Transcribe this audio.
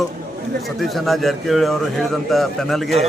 ಸತೀಶಣ್ಣ ಜಾರಕಿಹೊಳಿ ಅವರು ಹೇಳಿದಂಥ ಪ್ಯಾನಲ್ಗೆ.